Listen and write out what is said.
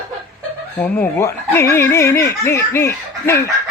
หัวหมูกล้วนนี่ นี่ นี่ นี่ นี่ นี่